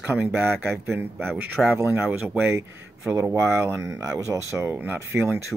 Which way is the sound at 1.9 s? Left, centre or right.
Right.